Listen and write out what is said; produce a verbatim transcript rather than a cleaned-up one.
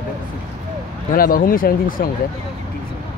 No lah, but Homie seventeen strong, sia.